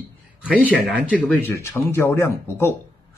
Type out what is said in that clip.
很显然，这个位置成交量不够。